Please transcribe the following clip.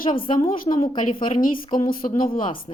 Заможному каліфорнійському судновласнику.